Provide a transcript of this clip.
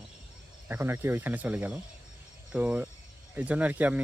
এখন আর কি ওইখানে চলে গেল। তো এই জন্য আর কি আমি।